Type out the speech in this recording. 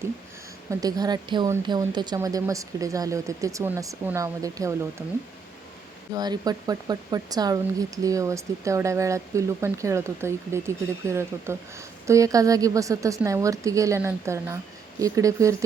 पण ते घरात ठेवून ठेवून त्याच्यामध्ये मस्किडे झाले होते, तेच उन्हामध्ये ठेवलं होतं मी. ज्वारी पटपट पटपट चाळून घेतली व्यवस्थित. तेवढ्या वेळात पिलू पण खेळत होतं, इकडे तिकडे फिरत होतं. तो एका जागी बसतच नाही. वरती गेल्यानंतर ना इकडे फिर.